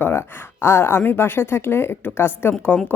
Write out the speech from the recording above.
করা। আর আমি বাসায় থাকলে একটু কাজকাম কম।